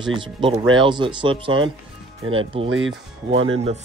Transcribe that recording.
These little rails that slips on, and I believe one in the